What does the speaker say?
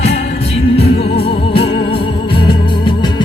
진도.